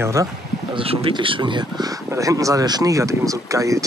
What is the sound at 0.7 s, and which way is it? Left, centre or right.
Speech, centre.